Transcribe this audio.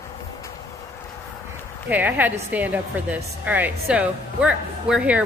Okay, I had to stand up for this. All right, so we're here.